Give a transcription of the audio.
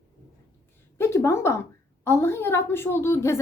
Peki Bambam, Allah'ın yaratmış olduğu